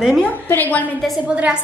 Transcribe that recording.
Pero igualmente se podrá.